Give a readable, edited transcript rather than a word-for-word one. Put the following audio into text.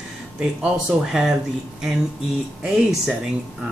They also have the NEA setting.